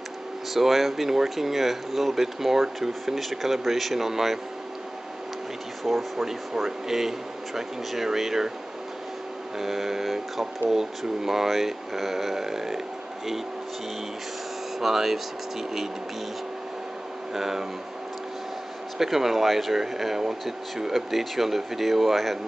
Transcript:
So I have been working a little bit more to finish the calibration on my 8444A tracking generator coupled to my 8568B spectrum analyzer. And I wanted to update you on the video I had.